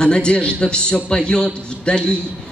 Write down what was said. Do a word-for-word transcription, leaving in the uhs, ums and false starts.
А надежда все поет вдали.